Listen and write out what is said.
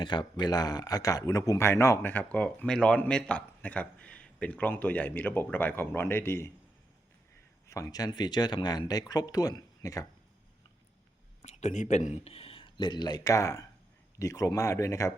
นะครับ เวลาอากาศอุณหภูมิภายนอกนะครับ ก็ไม่ร้อนไม่ตัดนะครับ เป็นกล้องตัวใหญ่มีระบบระบายความร้อนได้ดี ฟังก์ชันฟีเจอร์ทำงานได้ครบถ้วนนะครับ ตัวนี้เป็น เลนส์ Leica Dichroma ด้วยนะครับ